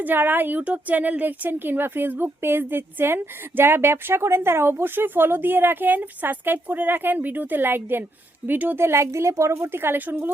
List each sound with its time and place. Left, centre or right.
0.0 s a woman's voice: right